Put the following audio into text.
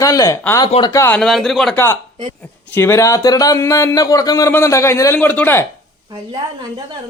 അല്ലേ? ആ കൊടുക്ക, അന്നദാനത്തിന് കൊടുക്ക. ശിവരാത്രിയുടെ അന്ന് തന്നെ കൊടുക്കാൻ നിർബന്ധമുണ്ടോ? കഴിഞ്ഞാലും കൊടുത്തൂടെ? അല്ല, നന്റെ.